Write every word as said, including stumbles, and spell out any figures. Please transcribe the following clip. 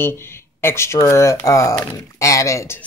Extra um, added.